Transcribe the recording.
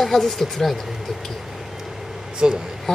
外すと辛いな、このデッキ。そうだね。